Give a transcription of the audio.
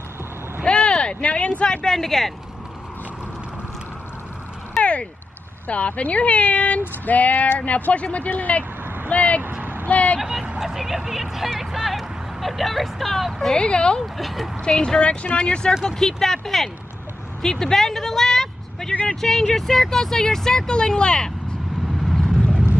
Good. Now inside bend again. Turn. Soften your hand. There. Now push him with your leg. Leg. Leg. I was pushing him the entire time. I've never stopped. There you go. Change direction on your circle. Keep that bend. Keep the bend to the left, but you're going to change your circle so you're circling left.